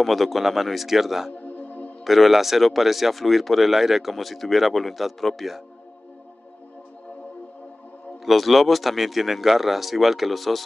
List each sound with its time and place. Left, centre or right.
0.0 s speech: centre
1.3 s music: left
2.0 s speech: centre
8.3 s speech: centre